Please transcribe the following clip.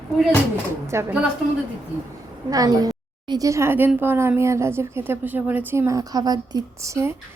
যাবে না। না নিয়ে। এই যে সারাদিন পর আমি আর রাজীব খেতে বসে পড়েছি, মা খাবার দিচ্ছে।